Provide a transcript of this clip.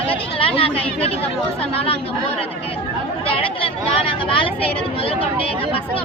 அகதிகளா நாங்கள் எங்கே நீங்கள் போக சொன்னாலும் அங்கே போகிறதுக்கு இந்த இடத்துல இருந்து தான் நாங்கள் வேலை செய்கிறது முதல் கொண்டு எங்கள் பசங்க.